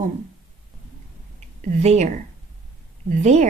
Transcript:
هم. Their.